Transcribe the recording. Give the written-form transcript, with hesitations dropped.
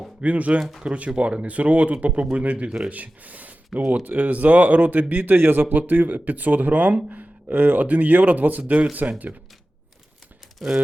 Він вже, коротше, варений. Сирового тут попробуй знайди, до речі. От. За Rote Beete я заплатив 500 грам, 1 євро 29 центів.